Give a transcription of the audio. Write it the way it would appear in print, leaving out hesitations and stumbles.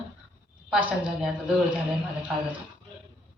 पाषाण झाले आता, दगड झालाय माझ्या काळजाचा.